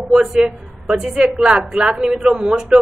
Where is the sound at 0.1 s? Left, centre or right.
Centre.